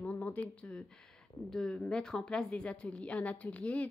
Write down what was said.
Ils m'ont demandé de mettre en place des ateliers, un atelier.